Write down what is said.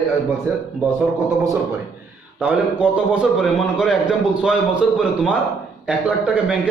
বলছে বছর, কত বছর পরে। তাহলে কত বছর পরে, মনে করো এক্সাম্পল 6 বছর পরে তোমার 1 লাখ টাকা ব্যাংকে।